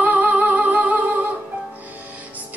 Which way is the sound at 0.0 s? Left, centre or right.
Right.